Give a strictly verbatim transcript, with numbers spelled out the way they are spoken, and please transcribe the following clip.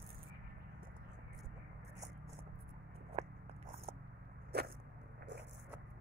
(no speech)